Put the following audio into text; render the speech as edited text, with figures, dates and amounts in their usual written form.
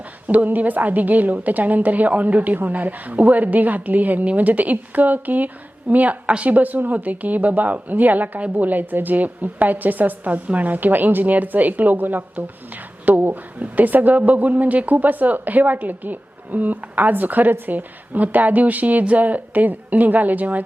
2 दिवस आधी गेलो, त्याच्यानंतर हे ऑन ड्युटी होणार, वर्दी घातली ह्यांनी. म्हणजे ते इतकं की मी अशी बसून होते की बाबा याला काय बोलायचं, जे पॅचेस असतात म्हणा किंवा इंजिनियरचं एक लोगो लागतो तो, ते सगळं बघून म्हणजे खूप असं हे वाटलं की आज खरंच हे. मग त्या दिवशी जर ते निघाले जेव्हा.